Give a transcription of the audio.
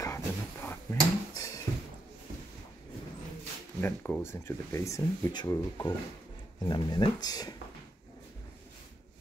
Garden apartment that goes into the basement, which we will go in a minute.